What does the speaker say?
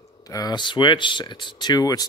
Switch. It's